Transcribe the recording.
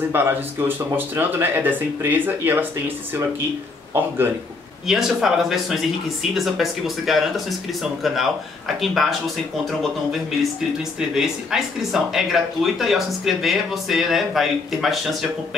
As embalagens que eu estou mostrando, né, é dessa empresa e elas têm esse selo aqui, orgânico. E antes de eu falar das versões enriquecidas, eu peço que você garanta sua inscrição no canal. Aqui embaixo você encontra um botão vermelho escrito inscrever-se. A inscrição é gratuita e ao se inscrever você, né, vai ter mais chance de acompanhar.